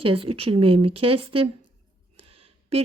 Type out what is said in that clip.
Kez 3 ilmeğimi kestim. Bir